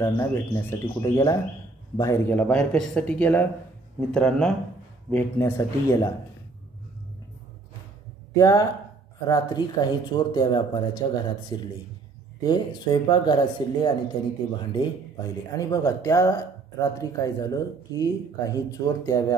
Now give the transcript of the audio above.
मित्रांना भेटण्यासाठी कुठे गेला? बाहेर गेला. बाहेर कशासाठी गेला? मित्रांना भेटण्यासाठी गेला. त्या रात्री काही चोर त्या व्यापाऱ्याच्या घरात शिरले. ते स्वयंपाकघरात शिरले आणि त्यांनी ते भांडे पाहिले. आणि बघा, त्या रात्री काय झालं की काही चोर त्या